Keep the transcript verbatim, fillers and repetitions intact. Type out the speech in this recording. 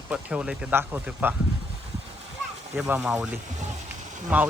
ठेवलंय ते दाखवते पा. हे बा माऊली, माऊली.